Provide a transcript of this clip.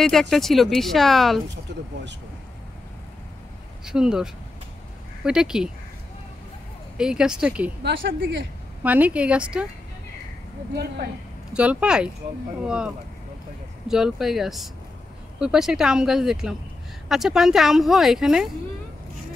একটা ছিল বিশাল সুন্দর। ওইটা কি? এই গাছটা কি? বাসার দিকে। মানে এই গাছটা জলপাই। জলপাই, জলপাই গাছ। ওই পাশে একটা আম গাছ দেখলাম। আচ্ছা পান্তে আম হয় এখানে?